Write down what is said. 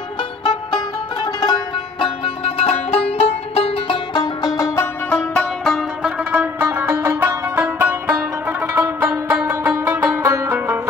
(no speech)